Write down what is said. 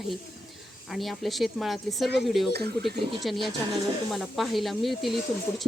आहे. आणि आपल्या शेतमाळातले सर्व व्हिडिओ कुंकू टिकली किचन या चॅनलवर तुम्हाला पाहायला मिळतील इथून पुढचे.